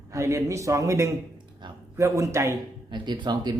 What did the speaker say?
ให้เรียนมีสองมีหนึ่ง ครับ เพื่ออุ่นใจ ให้ติดสองติด